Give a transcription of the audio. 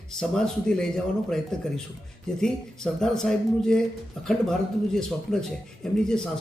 સમાજ સુધી લઈ જવાનો પ્રયત્ન કરીશું, જેથી સરદાર સાહેબનું જે અખંડ ભારતનું જે સ્વપ્ન છે, એમની જે